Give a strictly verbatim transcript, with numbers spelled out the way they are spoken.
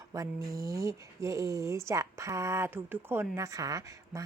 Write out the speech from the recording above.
วันนี้ยายเอจะพาทุกๆคนนะคะมา